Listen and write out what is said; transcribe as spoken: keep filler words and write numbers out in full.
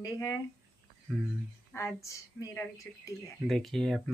है, आज मेरा भी छुट्टी है। देखिए अपना।